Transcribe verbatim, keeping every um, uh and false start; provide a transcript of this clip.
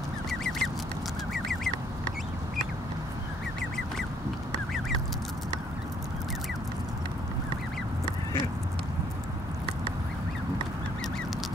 (no speech)